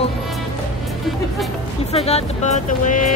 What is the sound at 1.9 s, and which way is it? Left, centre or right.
Speech, left.